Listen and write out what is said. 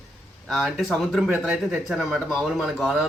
అంటే సముద్రం పీతలు అయితే తెచ్చానమాట. మామూలు మన గోదావరి.